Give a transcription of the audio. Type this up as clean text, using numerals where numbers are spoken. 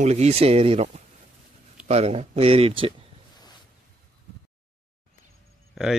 உங்களுக்கு ஈஸியாக ஏறிடும். பாருங்கள், ஏறிடுச்சு.